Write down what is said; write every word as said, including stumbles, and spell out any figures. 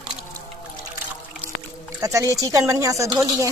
तो चलिए चिकन बढ़िया से धो लिए।